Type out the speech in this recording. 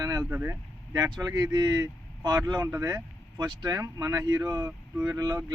వెళ్తుంది. యాక్చువల్గా ఇది కార్లో ఉంటుంది. ఫస్ట్ టైం మన హీరో టూ వీలర్లో.